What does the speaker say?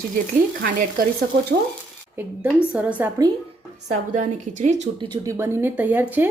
જેટલી ખાંડ એડ કરી શકો છો. એકદમ સરસ આપણી સાબુદાણાની ખીચડી છૂટી છૂટી બનીને તૈયાર છે.